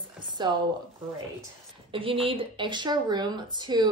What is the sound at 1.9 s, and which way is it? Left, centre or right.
A woman's voice, centre.